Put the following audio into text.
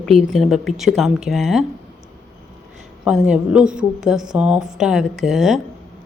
எப்படி இருக்குது நம்ம பிச்சு காமிக்கிறேன் பாருங்கள். எவ்வளோ சூப்பராக சாஃப்டாக இருக்குது.